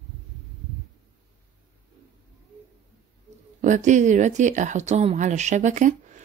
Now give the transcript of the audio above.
وهبتدي دلوقتي احطهم على الشبكة.